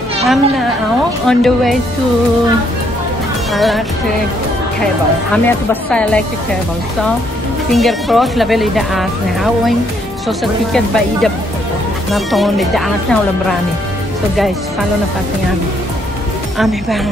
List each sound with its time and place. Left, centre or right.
0.2 s speech: centre
3.5 s speech: centre
5.3 s speech: centre
7.7 s speech: centre
12.1 s speech: centre